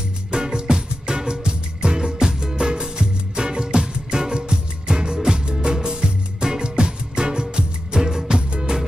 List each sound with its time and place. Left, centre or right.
0.3 s music: right